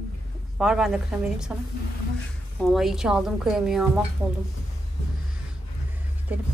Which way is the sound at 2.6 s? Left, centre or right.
Centre.